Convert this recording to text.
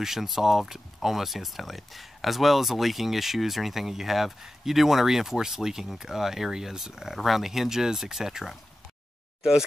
Solved almost instantly, as well as the leaking issues or anything that you have. You do want to reinforce leaking areas around the hinges, etc. Does